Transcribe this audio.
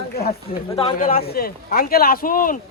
ওই তো আঙ্কেল আসছে। আঙ্কেল আসুন।